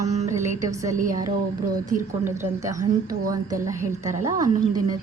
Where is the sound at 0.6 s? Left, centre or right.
Centre.